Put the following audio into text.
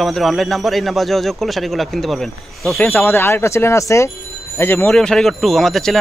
আমাদের online number, এই number যোগাযোগ করলে শাড়িগুলো কিনতে পারবেন। তো ফ্রেন্ডস, আমাদের আরেকটা চ্যানেল আছে, এই যে মরিয়ম শাড়িঘর 2, আমাদের চ্যানেল।